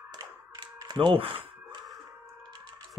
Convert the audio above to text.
No.